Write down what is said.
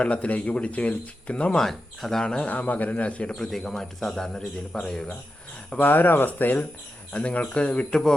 വെള്ളത്തിലേക്ക് പിടിച്ച് വലിക്കുന്ന മാൻ, അതാണ് ആ മകരൻ രാശിയുടെ പ്രതീകമായിട്ട് സാധാരണ രീതിയിൽ പറയുക. അപ്പോൾ ആ ഒരു അവസ്ഥയിൽ നിങ്ങൾക്ക്.